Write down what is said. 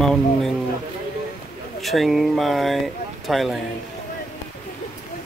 Mountain in Chiang Mai, Thailand.